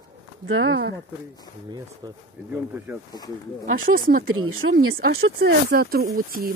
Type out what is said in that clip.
Да. Смотри. Место. Идемте, сейчас покажу. А що смотри, що мені, а що це за оті?